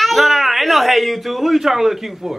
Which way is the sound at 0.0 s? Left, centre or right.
Centre.